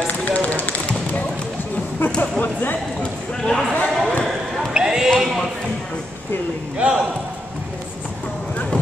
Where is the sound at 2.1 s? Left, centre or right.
Left.